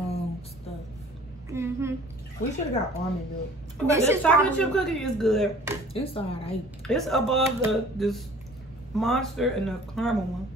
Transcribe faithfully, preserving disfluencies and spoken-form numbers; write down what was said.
Stuff. Mm-hmm. We should have got almond milk. Okay, this chocolate chip cookie is good. It's alright. It's above the this monster and the caramel one.